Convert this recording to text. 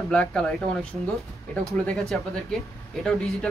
Black colour, এটা অনেক সুন্দর, এটাও খুলে দেখাচ্ছি আপনাদেরকে। এটাও ডিজিটাল।